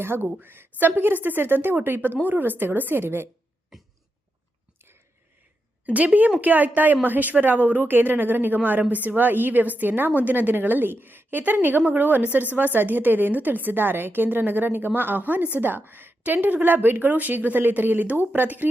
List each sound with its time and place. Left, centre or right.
0.0 s a woman's voice: right
5.8 s speech: right